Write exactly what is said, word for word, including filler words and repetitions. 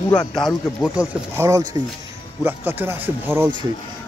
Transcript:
पूरा दारू के बोतल से भरल छै, पूरा कचरा से भरल छै।